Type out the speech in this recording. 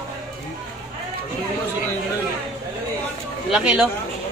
Ilang kilo?